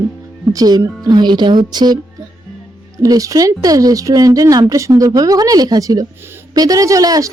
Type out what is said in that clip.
যে এটা হচ্ছে রেস্টুরেন্ট, তার রেস্টুরেন্টের নামটা সুন্দরভাবে ওখানে লেখা ছিল। ভেতরে চলে আসলাম।